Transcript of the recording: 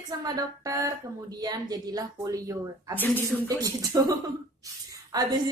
Sama dokter, kemudian jadilah polio. Habis disuntik itu. Habis.